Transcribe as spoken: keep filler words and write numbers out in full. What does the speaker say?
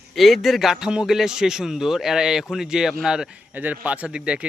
এদের গাঠামো গেলে সে সুন্দর। এরা এখনই যে আপনার এদের পাছার দিক দেখেন।